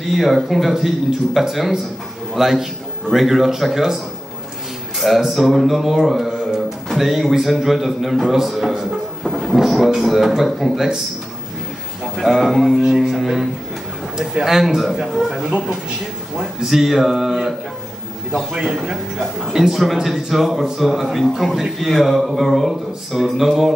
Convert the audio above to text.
Converted into patterns, like regular trackers. So no more playing with hundreds of numbers, which was quite complex. And the instrument editor also have been completely overhauled, so no more.